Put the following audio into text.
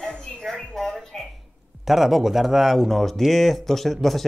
Tarda poco, tarda unos 10, 12